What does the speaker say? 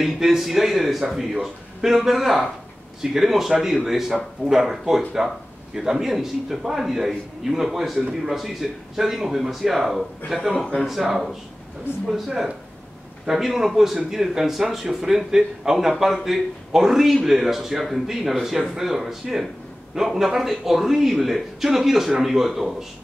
Intensidad y de desafíos. Pero en verdad, si queremos salir de esa pura respuesta, que también, insisto, es válida y uno puede sentirlo así, dice, ya dimos demasiado, ya estamos cansados. También puede ser. También uno puede sentir el cansancio frente a una parte horrible de la sociedad argentina, lo decía Alfredo recién, ¿no? Una parte horrible. Yo no quiero ser amigo de todos.